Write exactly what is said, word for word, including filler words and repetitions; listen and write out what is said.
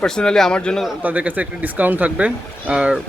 Personally আমার জন্য তাদের কাছে একটা ডিসকাউন্ট থাকবে। আর।